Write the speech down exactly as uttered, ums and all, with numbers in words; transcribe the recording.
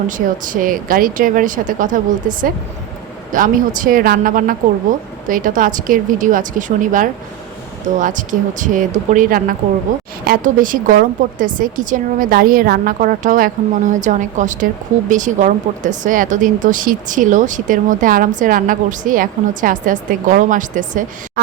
সে হচ্ছে গাড়ির ড্রাইভারের সাথে কথা বলতেছে। তো আমি হচ্ছে রান্না বান্না করব। তো এটা তো আজকের ভিডিও, আজকে শনিবার, তো আজকে হচ্ছে দুপুরেই রান্না করব। এত বেশি গরম পড়তেছে, কিচেন রুমে দাঁড়িয়ে রান্না করাটাও এখন মনে হয় যে অনেক কষ্টের। খুব বেশি গরম পড়তেছে। এতদিন তো শীত ছিল, শীতের মধ্যে আরামসে রান্না করছি, এখন হচ্ছে আস্তে আস্তে গরম আসতেছে।